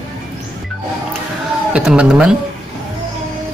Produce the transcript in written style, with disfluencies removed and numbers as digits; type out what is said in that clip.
Oke teman-teman,